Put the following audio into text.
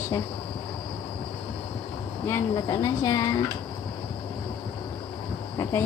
Siya. Yan, luto na siya. Patay.